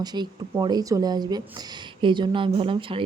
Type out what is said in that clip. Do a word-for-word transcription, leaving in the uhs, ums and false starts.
মশাই একটু পরেই চলে আসবে, এই জন্য আমি ভাবলাম শাড়ি।